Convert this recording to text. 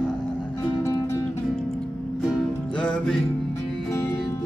The